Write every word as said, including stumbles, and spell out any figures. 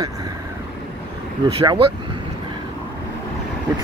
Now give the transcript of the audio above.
Rush hour. Which